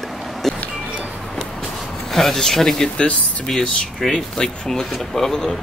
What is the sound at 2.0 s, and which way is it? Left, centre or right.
Speech, centre.